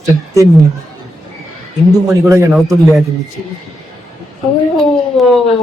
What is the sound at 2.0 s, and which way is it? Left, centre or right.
Speech, centre.